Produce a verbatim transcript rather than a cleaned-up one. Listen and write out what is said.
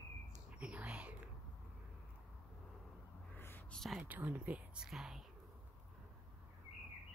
Anyway, started doing a bit of sky.